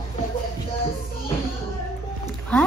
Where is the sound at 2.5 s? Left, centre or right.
Centre.